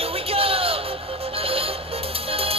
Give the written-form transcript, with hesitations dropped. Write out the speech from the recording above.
Here we go!